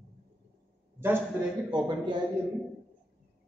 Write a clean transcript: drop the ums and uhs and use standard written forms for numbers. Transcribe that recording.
Just bracket open किया है अभी हमने।